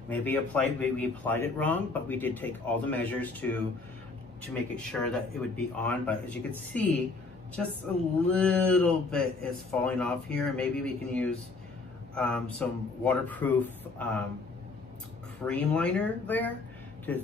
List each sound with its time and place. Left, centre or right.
0.1 s speech: centre
15.4 s speech: centre